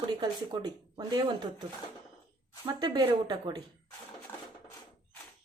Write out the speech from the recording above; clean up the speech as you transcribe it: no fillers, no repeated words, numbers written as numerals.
ಪುಡಿ ಕಲಸಿ ಕೊಡಿ ಒಂದೇ ಒಂದು ತುತ್ತು, ಮತ್ತೆ ಬೇರೆ ಊಟ ಕೊಡಿ.